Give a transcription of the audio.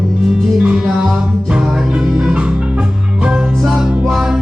ที่มีน้ำใจ คงสักวัน